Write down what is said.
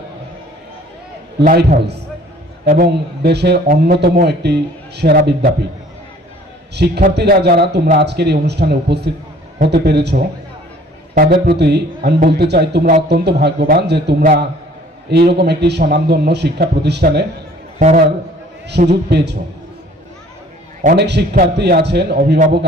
Light house এবং দেশের অন্যতম একটি সেরা বিদ্যাপীঠ। শিক্ষার্থীরা যারা তোমরা আজকের এই অনুষ্ঠানে উপস্থিত হতে পেরেছো, তাদের প্রতি আমি বলতে চাই, তোমরা অত্যন্ত ভাগ্যবান যে তোমরা এইরকম একটি স্বনামধন্য শিক্ষা প্রতিষ্ঠানে পড়ার সুযোগ পেয়েছো। অনেক শিক্ষার্থী আছেন, অভিভাবক।